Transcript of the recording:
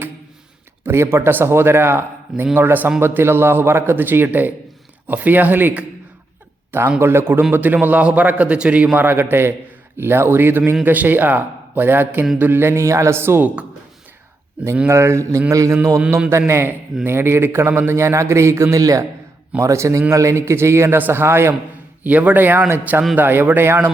പ്രിയപ്പെട്ട സഹോദര, നിങ്ങളുടെ സമ്പത്തിൽ അള്ളാഹു ബറക്കത്ത് ചെയ്യട്ടെ. വഫി അഹ്ലിക്, താങ്കളുടെ കുടുംബത്തിലും അള്ളാഹു ബറക്കത്ത് ചൊരിയുമാറാകട്ടെ. ലാ ഉരീദു മിൻക ശൈഅ വലാകിൻ ദുല്ലനി അലസൂഖ്. നിങ്ങളിൽ നിന്ന് ഒന്നും തന്നെ നേടിയെടുക്കണമെന്ന് ഞാൻ ആഗ്രഹിക്കുന്നില്ല. മറിച്ച് നിങ്ങൾ എനിക്ക് ചെയ്യേണ്ട സഹായം, എവിടെയാണ് ചന്ത, എവിടെയാണ്